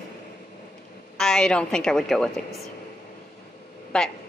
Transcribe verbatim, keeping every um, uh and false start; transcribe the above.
I don't think I would go with these. But